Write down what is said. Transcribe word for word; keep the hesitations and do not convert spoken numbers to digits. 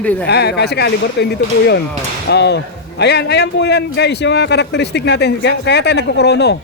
Hindi na. Ah, kasi caliber twenty-two po yun. Oo. Ayan, ayan po yan guys, yung mga karakteristik natin. Kaya, kaya tayo nagkukrono.